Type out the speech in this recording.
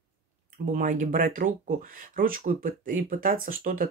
бумаги, брать ручку и пытаться что-то.